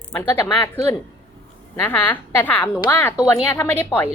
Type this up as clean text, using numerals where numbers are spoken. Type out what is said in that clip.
มันก็จะมากขึ้น นะคะ แต่ถามหนูว่าตัวเนี้ยถ้าไม่ได้ปล่อย